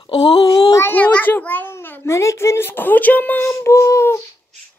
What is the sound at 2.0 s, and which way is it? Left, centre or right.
Speech, left.